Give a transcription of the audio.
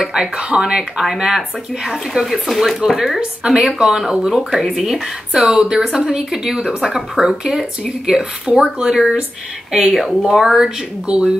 Like iconic eye mats, like you have to go get some lit glitters. I may have gone a little crazy. So there was something you could do that was like a pro kit. So you could get 4 glitters, a large glue.